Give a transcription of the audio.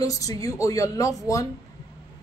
Close to you or your loved one.